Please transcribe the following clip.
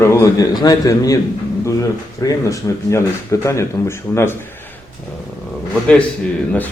Володя, знаєте, мені дуже приємно, що ми підняли це питання, тому що у нас в Одесі на